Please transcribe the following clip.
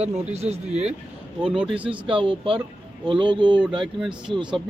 Notice दिए, वो notice का ऊपर वो लोग डॉक्यूमेंट्स।